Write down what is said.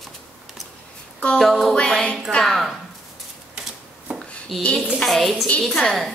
Go, went, gone. Eat, ate, eaten.